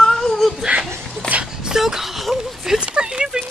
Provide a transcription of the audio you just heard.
Cold! It's so cold. It's freezing.